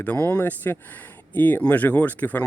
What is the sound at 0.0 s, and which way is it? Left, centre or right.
Speech, left.